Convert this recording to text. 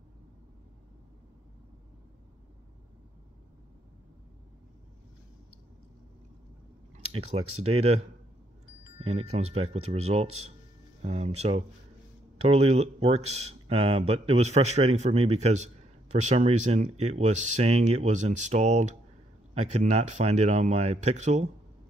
It collects the data and it comes back with the results. So totally works, but it was frustrating for me because for some reason it was saying it was installed. I could not find it on my Pixel.